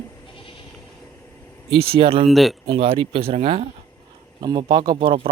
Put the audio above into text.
ஈசிஆர்லேருந்து உங்கள் ஹரி பேசுகிறேங்க. நம்ம பார்க்க போகிற.